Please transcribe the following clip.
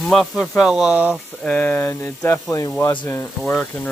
Muffler fell off and it definitely wasn't working.